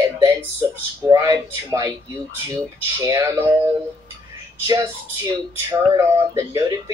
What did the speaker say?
And then subscribe to my YouTube channel just to turn on the notification.